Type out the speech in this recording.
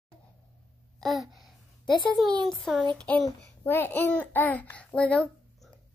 This is me and Sonic, and we're in a little.